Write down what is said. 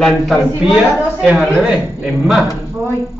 La entalpía es al revés, es más. Voy.